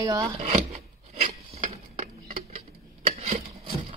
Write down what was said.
個。